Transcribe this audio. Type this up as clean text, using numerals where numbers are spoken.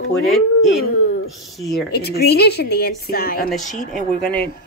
Put it in here. It's greenish in the inside. See, on the sheet, and we're gonna